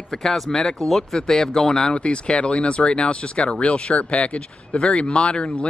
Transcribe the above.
The cosmetic look that they have going on with these Catalinas right now, it's just got a real sharp package. The very modern